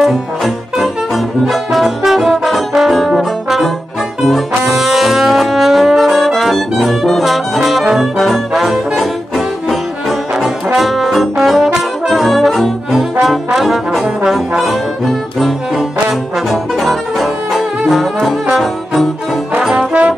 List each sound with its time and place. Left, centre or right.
0.7 s brass instrument: centre
19.6 s trombone: centre
19.9 s trombone: right